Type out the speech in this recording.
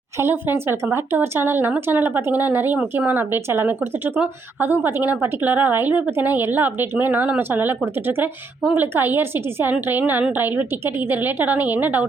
Hello friends, welcome back to our channel. நம்ம சேனலில் பார்த்தீங்கன்னா நிறைய முக்கியமான அப்டேட்ஸ் எல்லாமே கொடுத்துட்ருக்கோம். அதுவும் பார்த்தீங்கன்னா பர்டிகுலராக ரயில்வே பற்றின எல்லா அப்டேட்டுமே நான் நம்ம சேனலில் கொடுத்துட்ருக்கிறேன். உங்களுக்கு IRCTC and train and railway ticket இது ரிலேட்டடான என்ன டவுட்.